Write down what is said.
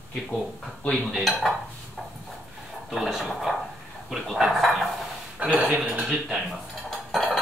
結構かっこいいので、どうでしょうか。これ5点ですね。これが全部で20点あります。